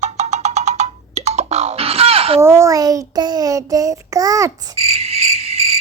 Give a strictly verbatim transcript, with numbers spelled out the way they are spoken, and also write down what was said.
ও, এইটা এদের কাজ।